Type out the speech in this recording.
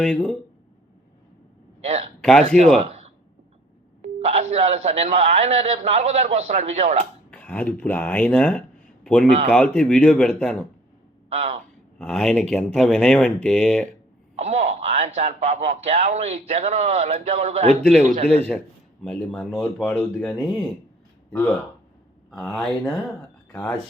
మీకు? కాశీలో. కాశీ రాలేదు సార్. నేను ఆయన రేపు 4వ తారీఖు వస్తున్నాడు విజయవాడ. కాదు, ఇప్పుడు ఆయన పోనీ మీకు కావాలితే వీడియో పెడతాను. ఆయనకి ఎంత వినయం అంటే, అమ్మో ఆయన చాలా పాపం, కేవలం ఈ జగన్ లంజాగొడుగు. వద్దులే వద్దులే సార్, మళ్ళీ మనోరు పాడవద్దు. కానీ ఇదిగో ఆయన కాశీ.